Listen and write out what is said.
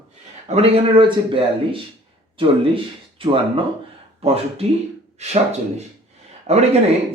আমার এখানে রয়েছে 42, 40, 54, 65, 47। আমার এখানে।